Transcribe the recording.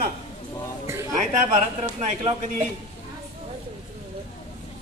माहित आहे भारतरत्न ऐकला कधी?